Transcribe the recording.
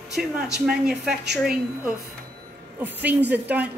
Too much manufacturing of things that don't